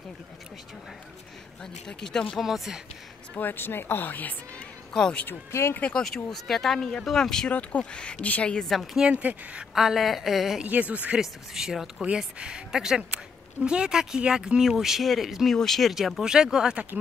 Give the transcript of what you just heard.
Nie widać kościoła. A nie, to jakiś dom pomocy społecznej. O, jest kościół. Piękny kościół z piatami. Ja byłam w środku. Dzisiaj jest zamknięty, ale Jezus Chrystus w środku jest. Także nie taki jak z Miłosierdzia Bożego, a taki